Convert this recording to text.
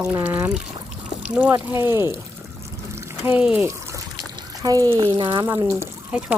องน้ำ นวดให้ น้ำมันให้ฟอง